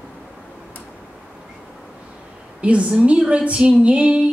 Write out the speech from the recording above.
Из мира теней.